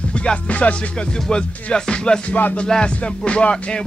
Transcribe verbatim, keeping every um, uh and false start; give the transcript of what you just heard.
We got to touch it cause it was just blessed by the last emperor and.